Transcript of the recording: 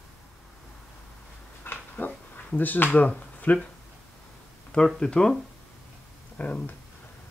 This is the Flip32, and